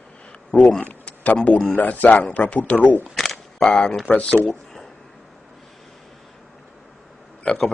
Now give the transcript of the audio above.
ร่วมทำบุญนะสร้างพระพุทธรูปปางประสูติ แล้วก็